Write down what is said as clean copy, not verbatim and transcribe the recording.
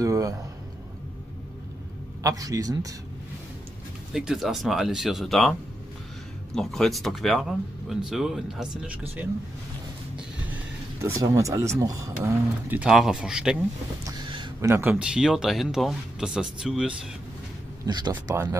So, abschließend liegt jetzt erstmal alles hier so da. Noch kreuz der Quere und so, und hast du nicht gesehen. Das werden wir jetzt alles noch die Tage verstecken. Und dann kommt hier dahinter, dass das zu ist, eine Stoffbahn.